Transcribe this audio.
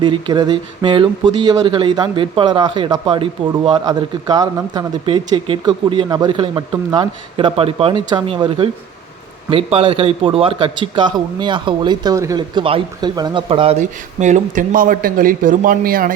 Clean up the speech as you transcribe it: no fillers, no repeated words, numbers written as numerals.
கொண்டிருக்கிறது. மேலும் புதியவர்களை தான் வேட்பாளராக எடப்பாடி போடுவார். அதற்கு காரணம் தனது பேச்சை கேட்கக்கூடிய நபர்களை மட்டும்தான் எடப்பாடி பழனிசாமி அவர்கள் வேட்பாளர்களை போடுவார். கட்சிக்காக உண்மையாக உழைத்தவர்களுக்கு வாய்ப்புகள் வழங்கப்படாது. மேலும் தென் மாவட்டங்களில் பெரும்பான்மையான.